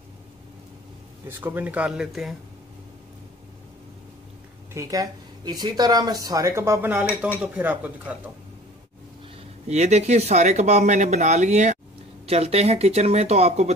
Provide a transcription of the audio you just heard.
इसको भी निकाल लेते हैं। ठीक है, इसी तरह मैं सारे कबाब बना लेता हूं तो फिर आपको दिखाता हूं। ये देखिए सारे कबाब मैंने बना लिए हैं। चलते हैं किचन में तो आपको।